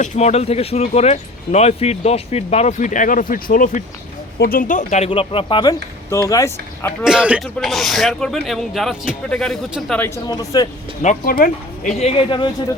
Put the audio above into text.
Model থেকে শুরু করে 9 fit, 10 fit, 12 fit, 11 fit, 16 fit পর্যন্ত গাড়িগুলো আপনারা পাবেন। তো গাইস, আপনারা প্রচুর পরিমাণে শেয়ার করবেন এবং যারা চিপ রেটে গাড়ি খুঁজছেন তারা ইশান মোটরসে নক করবেন। এই যে এই গাড়িটা রয়েছে, এটা।